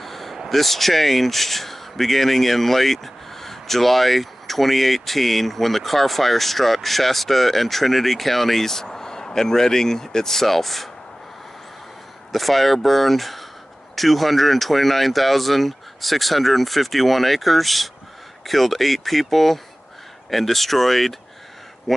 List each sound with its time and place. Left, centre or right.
0.0 s a sound: centre
0.5 s speech: centre
12.3 s speech: centre